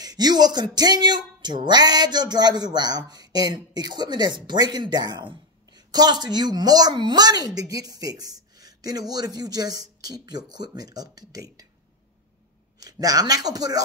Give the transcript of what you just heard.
You will continue to ride your drivers around in equipment that's breaking down, costing you more money to get fixed than it would if you just keep your equipment up to date. Now, I'm not going to put it